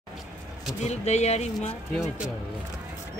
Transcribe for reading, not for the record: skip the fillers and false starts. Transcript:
દિલ દયાળી માં. કેવું કહેવાય?